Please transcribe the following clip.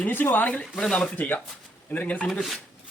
Finishing വേണമെങ്കിൽ ഇവിടെ അമർത്തി ചെയ്യാം. എന്നിട്ട് ഇങ്ങനെ സിമെന്റ് വെച്ച്.